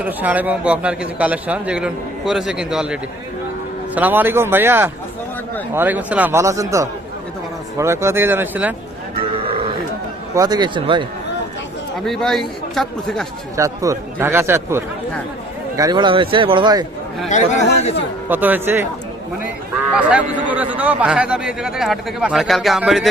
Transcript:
ষাঁড় এবং বকনার কিছু কালেকশন যেগুলো করেছে কিন্তু অলরেডি। সালাম আলাইকুম ভাইয়া। ওয়ালাইকুম সালাম, ভালো আছেন তো? বড় ভাই কোথা থেকে জানাচ্ছিলেন? কোথা থেকে এসেছেন ভাই? আমি ভাই চাঁদপুর থেকে আসছি। চাঁদপুর, ঢাকা চাঁদপুর। হ্যাঁ। গাড়ি ভাড়া হয়েছে বড় ভাই? গাড়ি ভাড়া হয়ে গেছে। কত হয়েছে? মানে বাসায় কিছু গরু আছে তো, বাসায় যাবে এই জায়গা থেকে, হাটে থেকে বাসায়। মানে কালকে আমবাড়িতে।